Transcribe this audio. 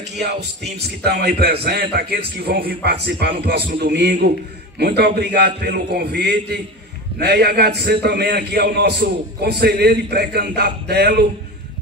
Aqui aos times que estão aí presentes, aqueles que vão vir participar no próximo domingo. Muito obrigado pelo convite, né? E agradecer também aqui ao nosso conselheiro e pré-candidato Delo.